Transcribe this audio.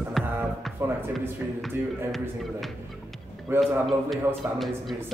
And have fun activities for you to do every single day. We also have lovely host families for you to